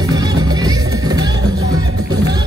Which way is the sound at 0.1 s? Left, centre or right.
Centre.